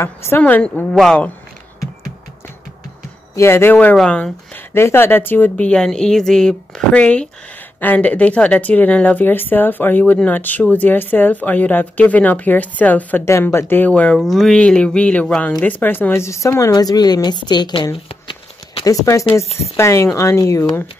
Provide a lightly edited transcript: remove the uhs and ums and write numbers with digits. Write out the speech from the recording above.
Someone, wow. Yeah, they were wrong. They thought that you would be an easy prey, and they thought that you didn't love yourself, or you would not choose yourself, or you'd have given up yourself for them, but they were really, really wrong. This person was, someone was really mistaken. This person is spying on you.